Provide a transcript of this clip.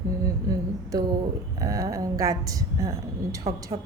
তো গাছ ঝকঝক।